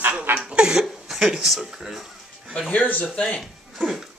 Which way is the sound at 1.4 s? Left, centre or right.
Centre.